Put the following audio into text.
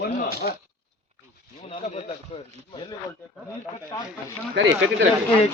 ಸರಿ, ಕಟ್ಟಿದ್ದಾರೆ.